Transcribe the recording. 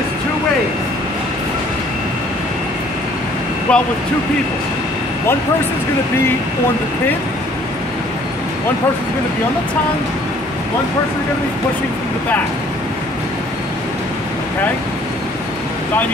Two ways. Well, with two people. One person's going to be on the pin. One person's going to be on the tongue. One person's going to be pushing from the back. Okay? So I